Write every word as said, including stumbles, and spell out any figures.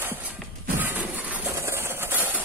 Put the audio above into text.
(no speech)